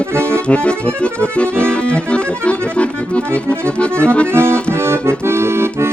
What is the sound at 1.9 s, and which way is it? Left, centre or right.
Accordion, centre.